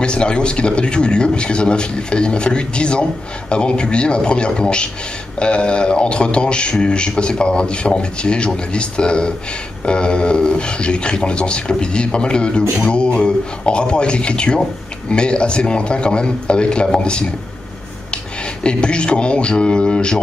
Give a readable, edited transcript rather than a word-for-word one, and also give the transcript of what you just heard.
Scénario, ce qui n'a pas du tout eu lieu, puisque il m'a fallu 10 ans avant de publier ma première planche. Entre-temps, je suis passé par différents métiers, journaliste, j'ai écrit dans les encyclopédies, pas mal de boulot en rapport avec l'écriture, mais assez lointain quand même avec la bande dessinée. Et puis jusqu'au moment où je